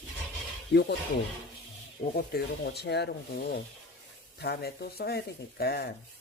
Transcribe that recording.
요것도 이런 거 재활용도 다음에 또 써야 되니까.